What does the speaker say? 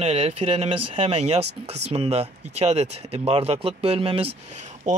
El frenimiz, hemen yaz kısmında 2 adet bardaklık bölmemiz.